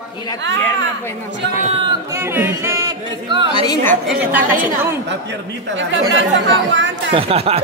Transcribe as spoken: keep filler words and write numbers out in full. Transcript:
Y la pierna, pues, no. Yo, que es eléctrico. Karina, es que está cachetón. La piernita, la Este brazo no aguanta.